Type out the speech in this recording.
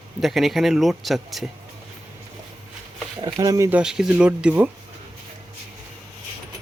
দেখেন এখানে লোড চাচ্ছে। এখন আমি 10 কেজি লোড দিব।